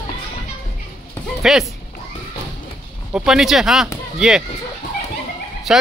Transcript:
Face ऊपर नीचे, हाँ ये। चल।